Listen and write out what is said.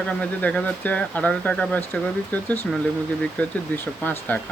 মধ্যে দেখা যাচ্ছে 18 টাকা 22 টাকা বিক্রি হচ্ছে। সোনালী মুরগি বিক্রি হচ্ছে 205 টাকা।